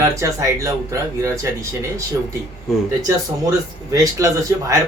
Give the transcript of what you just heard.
विरारच्या साईडला उतरा, विरारच्या दिशेने शेवटी. त्याच्या समोरच वेस्टला जसे बाहेर.